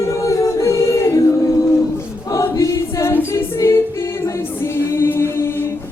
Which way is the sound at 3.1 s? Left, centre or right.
Left.